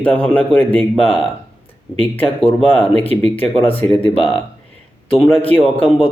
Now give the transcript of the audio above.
ভাবনা করে দেখবা, ভিক্ষা করবা নাকি ভিক্ষা করা ছেড়ে দেবা। তোমরা কি অকাম্য?